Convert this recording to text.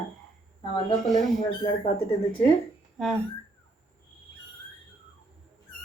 நான் வந்தப்போலேருந்து முன்னாடி பின்னாடி பார்த்துட்டு இருந்துச்சு. ஆ.